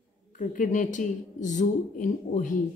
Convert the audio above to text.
Circinelli Zoo in Ohio.